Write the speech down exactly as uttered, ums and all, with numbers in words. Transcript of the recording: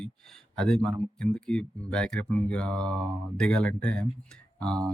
అదే మనం కిందకి బ్యాక్ దిగాలంటే.